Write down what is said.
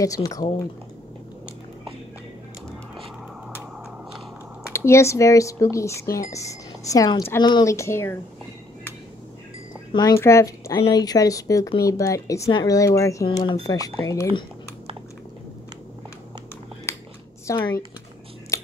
Get some coal. Yes, very spooky sounds. I don't really care. Minecraft, I know you try to spook me, but it's not really working when I'm frustrated. Sorry.